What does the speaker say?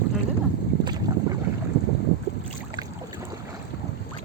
Öyle mi?